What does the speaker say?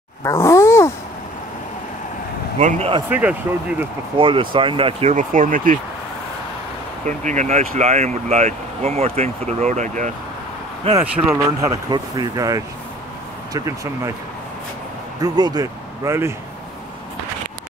I think I showed you this before, the sign back here before, Mickey. Something a nice lion would like. One more thing for the road, I guess. Man, I should have learned how to cook for you guys. Took in some, like, Googled it, Riley.